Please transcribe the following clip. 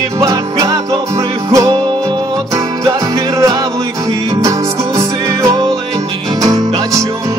Багато пригод, птахи, равлики, скунси, олені, та чому?